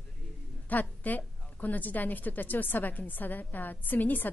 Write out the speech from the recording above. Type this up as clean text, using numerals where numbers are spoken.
立って、この時代の人たちを裁きに罪に定